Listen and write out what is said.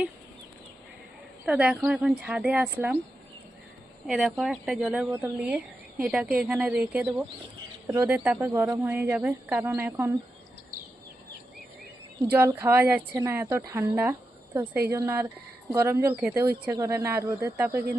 তো দেখো এখন ছাদে আসলাম। এ দেখো একটা জলের বোতল নিয়ে এটাকে এখানে রেখে দেবো, রোদের তাপে গরম হয়ে যাবে, কারণ এখন জল খাওয়া যাচ্ছে না, এত ঠান্ডা। তো সেই জন্য আর গরম জল খেতেও ইচ্ছে করে না, আর রোদের তাপে কিন্তু।